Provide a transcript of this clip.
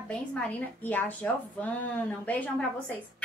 Parabéns, Marina e a Giovana. Um beijão pra vocês.